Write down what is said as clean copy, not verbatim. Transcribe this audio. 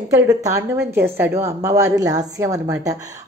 శంకరుడు తాండవం చేస్తాడు, అమ్మవారు లాస్యం అనమాట.